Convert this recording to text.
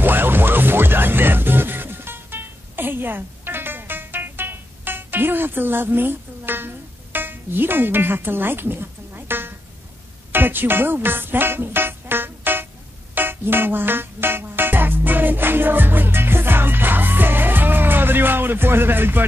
Wild104.net. Hey, yeah. You don't have to love me. You don't even have to like me. But you will respect me. You know why? Back with an 808, 'cause I'm bossy. Oh, the new hour, the fourth of Valley Party.